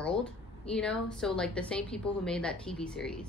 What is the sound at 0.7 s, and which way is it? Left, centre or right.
A woman's voice, centre.